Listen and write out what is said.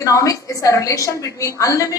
Economics is a relation between unlimited.